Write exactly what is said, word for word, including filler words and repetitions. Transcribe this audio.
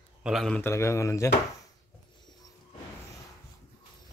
Wala naman talaga ano dyan.